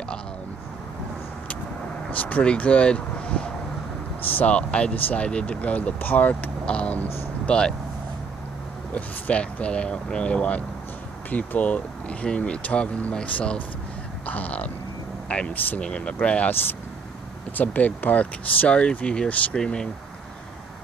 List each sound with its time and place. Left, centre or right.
2.0 s speech: left
8.9 s speech: centre
14.2 s a sound: left
15.2 s speech: centre
15.5 s speech: left
15.8 s speech: centre
17.6 s speech: left